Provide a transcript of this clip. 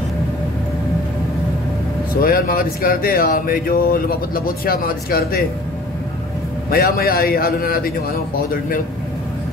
So ayan mga diskarte, medyo lumapot-lapot siya mga diskarte. Maya-maya ay halo na natin yung powdered milk.